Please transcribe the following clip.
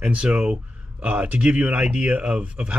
And so to give you an idea of how